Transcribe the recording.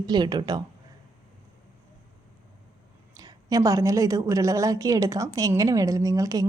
കിട്ടും കേട്ടോ. ഞാൻ പറഞ്ഞല്ലോ, ഇത് ഉരുളകളാക്കി എടുക്കാം, എങ്ങനെ വേണമെങ്കിലും നിങ്ങൾക്ക്.